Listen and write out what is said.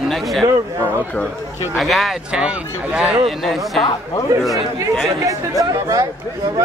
Next shot. Oh, okay. I got a chain. I got an NS chain. Yeah.